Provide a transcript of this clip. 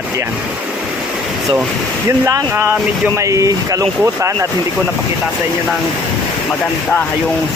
Yan. So, yun lang, medyo may kalungkutan at hindi ko napakita sa inyo ng maganda yung